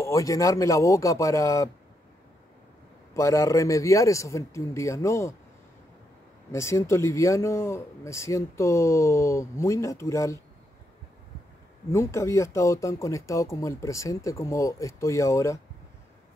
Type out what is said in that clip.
O llenarme la boca para remediar esos 21 días. No, me siento liviano, me siento muy natural. Nunca había estado tan conectado como el presente como estoy ahora.